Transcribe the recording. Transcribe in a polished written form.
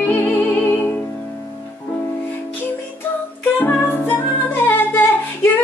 君と重ねて。